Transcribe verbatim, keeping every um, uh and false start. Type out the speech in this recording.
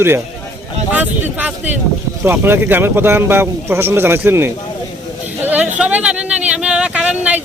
পাঁচ দিন, পাঁচ দিন। তো আপনারা কি গ্রামের প্রধান বা প্রশাসনকে জানাইছিলেন নি? সবাই জানেন না নি, আমরা কারেন্ট নাই।